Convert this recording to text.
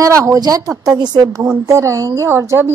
हो जाए तब तक इसे भूनते रहेंगे। और जब